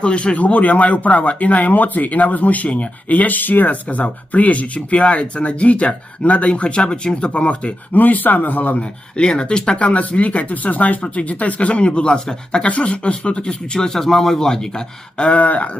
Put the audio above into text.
Коли щось говорю, я маю право і на емоції, і на возмущення. І я ще раз сказав, прежде чим піаритися на дітях, треба їм хоча б чимось допомогти. Ну і саме головне, Лена, ти ж така в нас велика, ти все знаєш про цих дітей. Скажи мені, будь ласка, так а що ж все-таки случилося з мамою Владіка?